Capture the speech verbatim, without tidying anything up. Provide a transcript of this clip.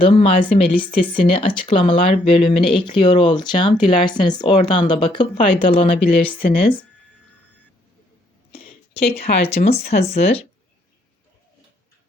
Malzeme listesini açıklamalar bölümüne ekliyor olacağım. Dilerseniz oradan da bakıp faydalanabilirsiniz. Kek harcımız hazır.